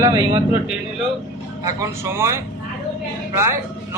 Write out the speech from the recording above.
এইমাত্র ট্রেন এলো, এখন সময় প্রায়।